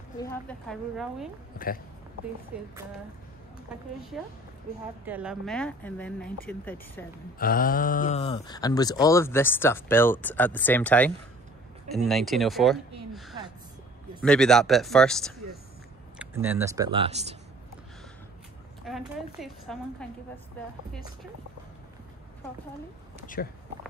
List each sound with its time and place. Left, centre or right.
0.2 s speech: centre
2.5 s speech: centre
4.1 s speech: centre
7.3 s speech: left; by 17.4 s centre
18.9 s speech: centre
23.2 s speech: left